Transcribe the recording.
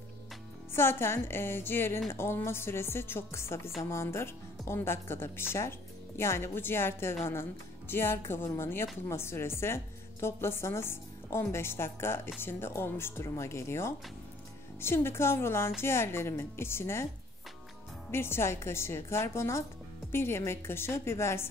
Zaten ciğerin olma süresi çok kısa bir zamandır. 10 dakikada pişer. Yani bu ciğer tavanın, ciğer kavurmanın yapılma süresi toplasanız 15 dakika içinde olmuş duruma geliyor. Şimdi kavrulan ciğerlerimin içine 1 çay kaşığı karbonat, 1 yemek kaşığı biber.